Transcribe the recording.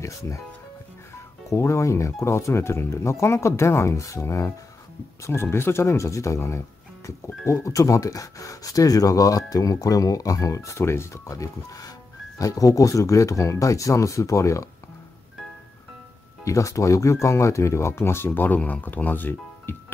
ですね。これはいいね。これ集めてるんで、なかなか出ないんですよね。そもそもベストチャレンジャー自体がね、結構、お、ちょっと待って。ステージ裏があって、もうこれも、ストレージとかでよく。はい、方向するグレートホーン、第1弾のスーパーレア。イラストはよくよく考えてみれば、アクマシン、バロムなんかと同じ。一